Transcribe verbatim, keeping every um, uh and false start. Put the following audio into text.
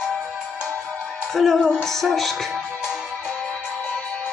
Alors, sache que...